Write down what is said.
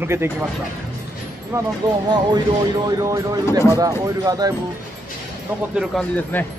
抜けていきました。今のゾーンはオイルオイルオイルオイルオイルで、まだオイルがだいぶ残ってる感じですね。